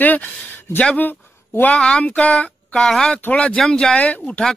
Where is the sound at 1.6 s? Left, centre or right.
Centre.